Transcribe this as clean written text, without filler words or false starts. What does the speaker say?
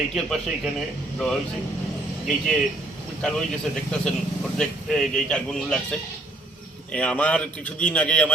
গেটের পাশে এখানে দেওয়া হয়েছে, গেটে কালো হয়ে গেছে, দেখতেছেন অর্ধেক গেট আগুন লাগছে। আমার কিছুদিন আগে আমার।